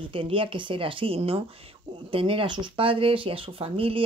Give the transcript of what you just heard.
Y tendría que ser así, ¿no? Tener a sus padres y a su familia.